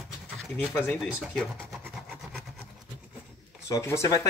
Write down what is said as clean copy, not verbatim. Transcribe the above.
E vir fazendo isso aqui, ó. Só que você vai estar